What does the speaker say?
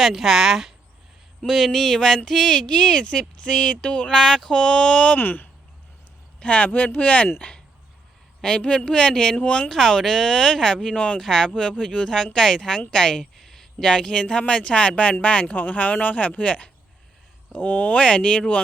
อนๆค่ะ มื้อนี้วันที่ 24 ตุลาคม ค่ะเพื่อนๆ ให้เพื่อนๆเห็นฮวงข้าวเด้อค่ะ พี่น้องค่ะ เพื่ออยู่ทางใกล้ทางไกล อยากเห็นธรรมชาติบ้านๆของเฮาเนาะค่ะ เพื่อ โอ้ย อันนี้รวง